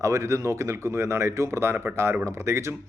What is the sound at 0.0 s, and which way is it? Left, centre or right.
A man's voice, right.